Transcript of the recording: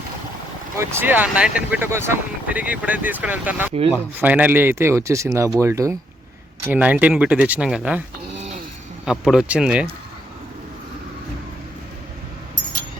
వచ్చి ఆ 19 బిట్ కోసం తిరిగి ఇప్పుడైతే తీసుకుని వెళ్తున్నాం. ఫైనల్లీ అయితే వచ్చేసింది ఆ బోల్ట్. ఈ 19 బిట్ తెచ్చినాం కదా, అప్పుడు వచ్చింది.